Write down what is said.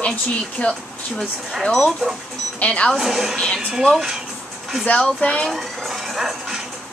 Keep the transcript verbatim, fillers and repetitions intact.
And she killed. She was killed, and I was like an antelope gazelle thing.